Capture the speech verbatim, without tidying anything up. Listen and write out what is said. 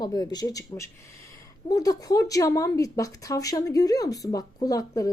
Böyle bir şey çıkmış. Burada kocaman bir, bak tavşanı görüyor musun? Bak kulakları.